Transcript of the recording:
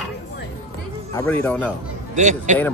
I really don't know. Dana.